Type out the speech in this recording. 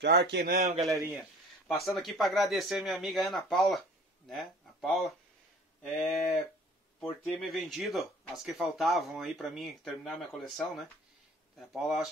Pior que não, galerinha. Passando aqui para agradecer minha amiga Ana Paula, né? A Paula, por ter me vendido as que faltavam aí para mim terminar minha coleção, né? A Paula.